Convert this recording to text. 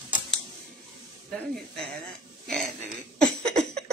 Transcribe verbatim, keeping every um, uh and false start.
Don't get that. Can't do it.